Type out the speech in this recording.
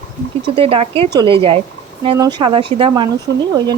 কিছুতে ডাকে চলে যায়, মানে একদম সাদা সিধা মানুষ উনি, ওই জন্য।